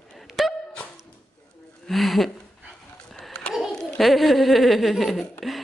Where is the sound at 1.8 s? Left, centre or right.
Centre.